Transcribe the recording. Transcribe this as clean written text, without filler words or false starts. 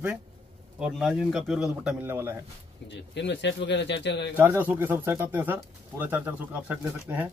और नाज़रीन का प्योर का दुपट्टा मिलने वाला है जी। इनमें सेट वगैरह चार चार करेगा? चार चार सूट के सब सेट आते हैं सर, पूरा चार चार सूट का आप सेट ले सकते हैं।